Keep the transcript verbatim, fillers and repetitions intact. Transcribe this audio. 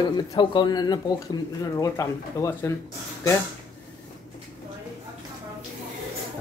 Thau ko na po khim na rol tam to wa sen ke.